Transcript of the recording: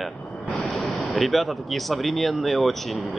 Ребята такие современные очень.